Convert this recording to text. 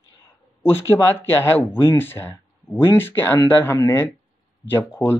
उसके बाद क्या है, विंग्स है। विंग्स के अंदर हमने जब खोल।